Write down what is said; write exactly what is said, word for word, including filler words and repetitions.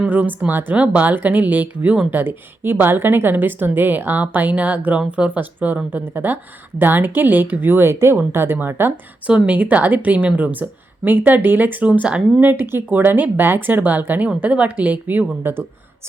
రూమ్స్కి మాత్రమే balcony lake view ఉంటుంది. ఈ బాల్కనీ కనిపిస్తుంది, ఆ పైన ground floor, first floor ఉంటుంది కదా, దానికి లేక్ వ్యూ అయితే ఉంటుంది అన్నమాట. సో మిగతా అది ప్రీమియం రూమ్స్. మిగతా డీలక్స్ రూమ్స్ అన్నిటికీ కూడా back side balcony ఉంటుంది, వాటికి లేక్ వ్యూ ఉండదు.